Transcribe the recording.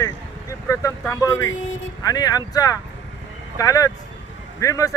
ती प्रथम थांबवावी. आणि आमचा कालच भीम.